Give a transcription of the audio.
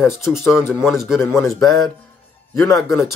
Has two sons and one is good and one is bad, you're not going to